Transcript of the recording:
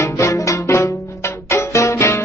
(no speech)